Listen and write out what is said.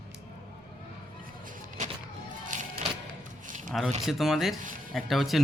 আর হচ্ছে তোমাদের একটা হচ্ছে।